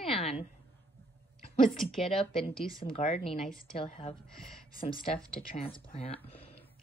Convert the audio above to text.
Plan was to get up and do some gardening. I still have some stuff to transplant.